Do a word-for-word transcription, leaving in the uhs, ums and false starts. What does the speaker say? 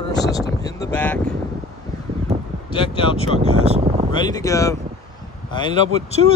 System in the back. Decked out truck, guys. Ready to go. I ended up with two.